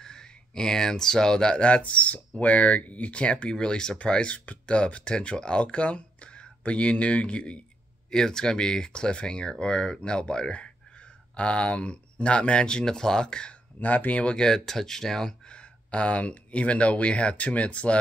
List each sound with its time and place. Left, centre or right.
0.0 s speech: centre
1.6 s speech: left
3.5 s speech: centre
8.1 s speech: centre
13.7 s speech: left
14.2 s speech: centre